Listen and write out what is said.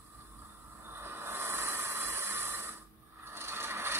(no speech)